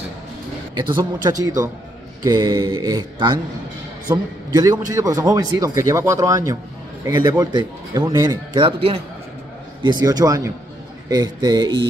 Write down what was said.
Estos son muchachitos que están, son, yo digo muchachitos porque son jovencitos, aunque lleva 4 años en el deporte, es un nene. ¿Qué edad tú tienes? 18 años. Y